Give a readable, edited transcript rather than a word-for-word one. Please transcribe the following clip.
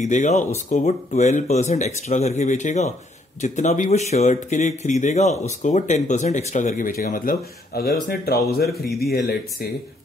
खरीदेगा उसको वो 12% एक्स्ट्रा करके बेचेगा, जितना भी वो शर्ट के लिए खरीदेगा उसको वो 10% एक्स्ट्रा करके बेचेगा। मतलब अगर उसने ट्राउजर खरीदी है लेट से।